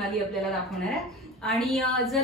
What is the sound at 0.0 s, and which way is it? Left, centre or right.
A woman's voice, centre.